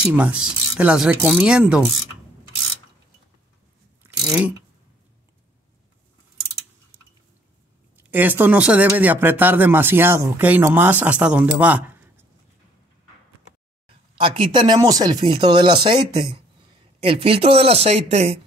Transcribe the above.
Te las recomiendo. Okay. Esto no se debe de apretar demasiado, ok, nomás hasta donde va. Aquí tenemos el filtro del aceite. El filtro del aceite.